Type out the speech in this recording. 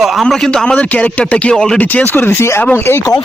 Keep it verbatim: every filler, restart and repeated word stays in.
আমরা কিন্তু আমাদের ক্যারেক্টারটাকে অলরেডি চেঞ্জ করে দিছি এবং এই।